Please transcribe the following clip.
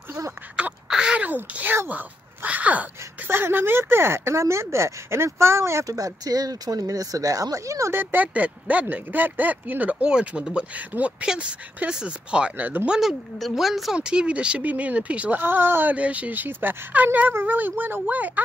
I don't give a fuck. And I meant that. And I meant that. And then finally, after about 10 or 20 minutes of that, I'm like, you know, that nigga, that, you know, the orange one, the one Pence's partner, the one that's on TV that should be me in the peach. Like, oh, there she is, she's back. I never really went away.